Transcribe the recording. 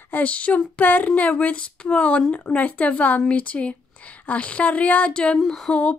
Y siwmper newydd sbon wnaeth dy fam i ti, a llariad ym mhob.